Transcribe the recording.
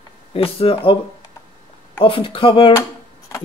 It's open cover.